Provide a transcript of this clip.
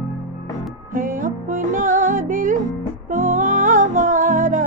है अपना दिल तो आवारा।